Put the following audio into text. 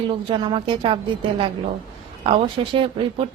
লোকজন আমাকে চাপ দিতে লাগলো। অবশেষে রিপোর্ট।